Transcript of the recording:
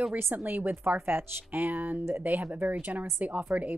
Recently with Farfetch, and they have very generously offered a